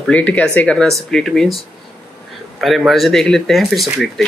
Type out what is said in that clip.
Split कैसे करना है, स्प्लिट मीन्स पहले मर्ज देख लेते हैं फिर स्प्लिट देख।